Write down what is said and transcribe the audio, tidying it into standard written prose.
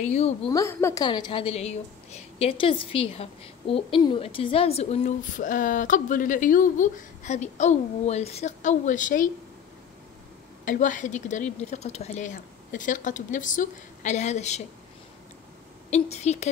عيوبه مهما كانت هذه العيوب يعتز فيها، وإنه اعتزازه إنه تقبله لعيوبه هذه أول شيء الواحد يقدر يبني ثقته عليها، ثقته بنفسه على هذا الشيء. أنت فيك.